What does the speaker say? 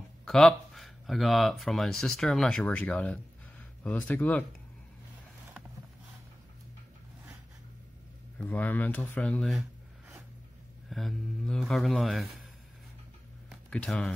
Cup I got from my sister. I'm not sure where she got it, but let's take a look. Environmental friendly and low carbon life. Good time.